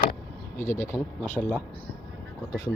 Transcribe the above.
এই যে দেখেন মাশাআল্লাহ কত সুন্দর।